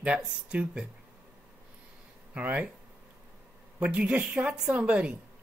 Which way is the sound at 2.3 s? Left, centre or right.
Centre.